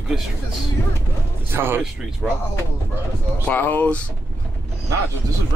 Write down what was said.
Good streets. This is good streets, bro. Potholes, bro. That's all. Potholes? Nah, just, this is.